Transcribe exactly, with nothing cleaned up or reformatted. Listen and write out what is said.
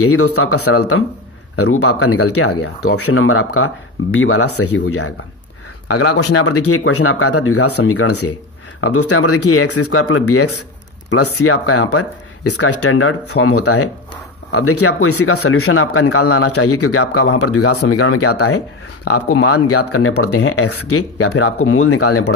यही दोस्तों आपका सरलतम रूप आपका निकल के आ गया। तो ऑप्शन नंबर आपका बी वाला सही हो जाएगा। अगला क्वेश्चन यहाँ पर देखिए, क्वेश्चन आपका आता है द्विघात समीकरण से। अब दोस्तों यहाँ पर देखिए x square plus b x plus c आपका यहाँ पर इसका स्टैंडर्ड फॉर्म होता है। अब देखिए आपको इसी का सोल्यूशन आपका निकालना आना चाहिए, क्योंकि आपका वहां पर द्विघात समीकरण में क्या आता है, आपको मान ज्ञात करने पड़ते हैं एक्स के, या फिर आपको मूल निकालने पड़ते।